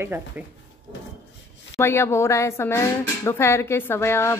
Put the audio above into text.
घर पे। भाई अब हो रहा है समय दोपहर के 1:15।